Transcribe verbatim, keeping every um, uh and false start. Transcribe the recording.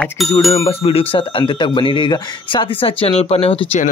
आज की इस वीडियो में बस वीडियो के साथ अंत तक बनी रहेगा। साथ ही साथ चैनल पर नए हो तो चैनल।